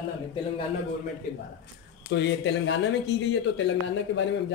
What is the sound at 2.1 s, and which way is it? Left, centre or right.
Speech, left.